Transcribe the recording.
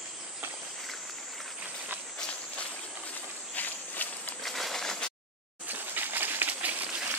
(no speech)